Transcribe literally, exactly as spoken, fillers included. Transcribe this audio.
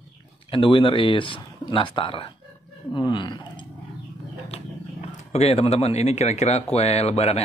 And the winner is Nastar. Hmm. Oke teman-teman, ini kira-kira kue lebaran yang